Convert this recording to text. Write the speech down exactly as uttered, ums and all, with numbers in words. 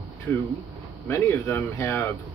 Two, many of them have